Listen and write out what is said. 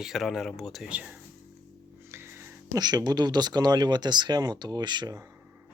Ніхера не працюють. Ну що, буду вдосконалювати схему, того що.